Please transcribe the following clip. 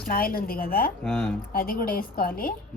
Oil ఉంది కదా, అది కూడా వేసుకోవాలి.